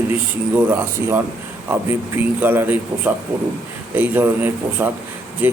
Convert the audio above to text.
যদি সিংহ রাশি হন, আপনি পিঙ্ক কালারের পোশাক পরুন। এই ধরনের পোশাক যে।